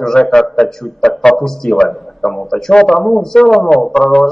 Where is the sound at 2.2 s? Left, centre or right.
Centre.